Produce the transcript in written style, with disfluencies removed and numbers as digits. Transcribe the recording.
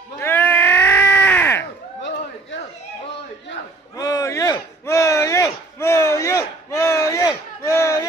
Mơ yêu, mơ yêu, mơ yêu, mơ yêu, mơ.